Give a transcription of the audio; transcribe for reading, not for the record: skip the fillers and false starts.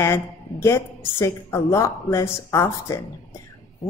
And get sick a lot less often.